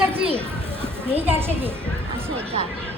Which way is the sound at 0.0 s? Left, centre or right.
Centre.